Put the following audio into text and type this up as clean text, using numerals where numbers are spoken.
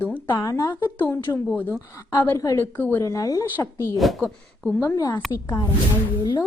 தானாக தோன்றும் போதும் அவர்களுக்கு ஒரு நல்ல சக்தி இருக்கும். கும்பம் ராசிக்காரங்க.